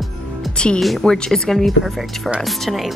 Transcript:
tea, which is going to be perfect for us tonight.